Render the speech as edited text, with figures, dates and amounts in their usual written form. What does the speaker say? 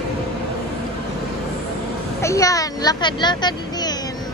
Ayan, lakad-lakad din.